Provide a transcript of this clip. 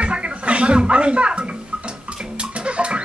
Que nos ayudará más tarde.